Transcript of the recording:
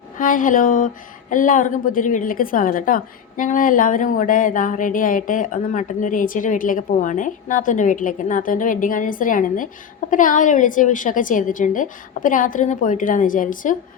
Hi hello, എല്ലാവർക്കും പുതിയൊരു വീട്ടിലേക്ക് സ്വാഗതം കേട്ടോ. ഞങ്ങളെല്ലാവരും കൂടെ ഇതാ റെഡി ആയിട്ട് ഒന്ന് മട്ടന്നൂർ ചേച്ചിയുടെ വീട്ടിലേക്ക് പോവാണ്, നാത്തൂന്റെ വീട്ടിലേക്ക്. നാത്തൂന്റെ വെഡ്ഡിങ് ആനിവേഴ്സറി ആണിന്ന്. അപ്പോൾ രാവിലെ വിളിച്ച് വിഷൊക്കെ ചെയ്തിട്ടുണ്ട്. അപ്പോൾ രാത്രി ഒന്ന് പോയിട്ടില്ലാന്ന് വിചാരിച്ചു.